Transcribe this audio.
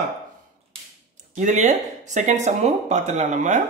இதுலயே செகண்ட் சம்மும் பார்த்துடலாம் நம்ம.